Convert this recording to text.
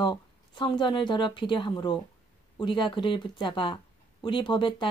성전을 더럽히려 함으로 우리가 그를 붙잡아 우리 법에 따라.